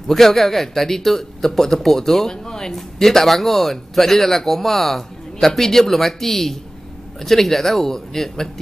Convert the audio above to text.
Bukan, bukan, bukan. Tadi tu tepuk-tepuk tu. Dia bangun. Dia tak bangun sebab dia dalam koma. Tapi dia belum mati. Macam mana kita tak tahu dia mati?